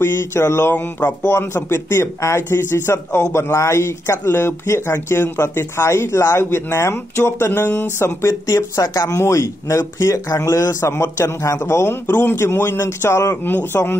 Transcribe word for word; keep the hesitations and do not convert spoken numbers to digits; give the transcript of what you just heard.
ពីរជ្រលងប្រព័ន្ធសម្ពាធទាប I T C Z អូសបន្លាយកាត់លើភាគខាងជើងប្រទេសថៃ ឡាវ វៀតណាម ជួបទៅនឹងសម្ពាធទាបសកម្មមួយនៅភាគខាងលើសមុទ្រចិនខាងត្បូង រួមជាមួយនឹងខ្យល់មូសុង។